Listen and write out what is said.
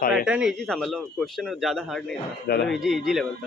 Pattern easy था, मतलब question ज़्यादा हार्ड नहीं था, ज़्यादा easy easy level था।